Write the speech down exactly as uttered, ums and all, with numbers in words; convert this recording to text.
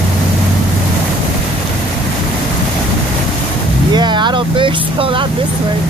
Yeah, I don't think so, not this way.